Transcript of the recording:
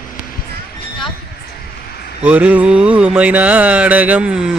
ஒரு ஊமை நாடகம்.